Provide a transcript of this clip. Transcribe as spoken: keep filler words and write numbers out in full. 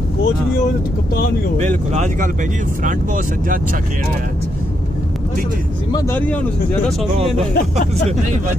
Coach भी हो ते कप्तान भी हो। बिल्कुल, आजकल भाई जी फ्रंट बहुत सज्जा अच्छा खेल रहा है। जिम्मेदारियां ज्यादा सौंपियां ने। नहीं।